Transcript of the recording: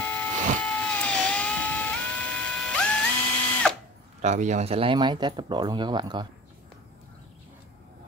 Rồi bây giờ mình sẽ lấy máy test tốc độ luôn cho các bạn coi.